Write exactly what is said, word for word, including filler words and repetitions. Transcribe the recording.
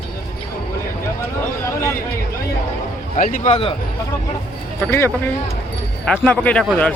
હલ્દી પાગ. પકડી લે, પકડી લે. હાથમાં પકડી રાખો તો હાલ.